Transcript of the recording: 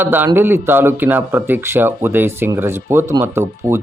ದಾಂಡೇಲಿ ತಾಲೂಕಿನ ಪ್ರತೀಕ್ಷಾ ಉದಯ್ ಸಿಂಗ್ ರಜಪೂತ್ ಮತ್ತು.